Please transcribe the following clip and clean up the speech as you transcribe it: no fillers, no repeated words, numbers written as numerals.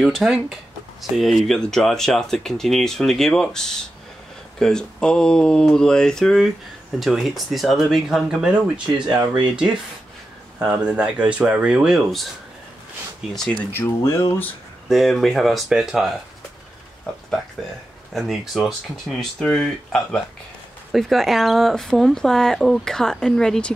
Fuel tank. So yeah, you've got the drive shaft that continues from the gearbox, goes all the way through until it hits this other big hunk of metal, which is our rear diff, and then that goes to our rear wheels. You can see the dual wheels. Then we have our spare tyre up the back there, and the exhaust continues through out the back. We've got our formply all cut and ready to